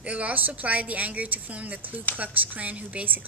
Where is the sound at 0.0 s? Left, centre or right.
Right.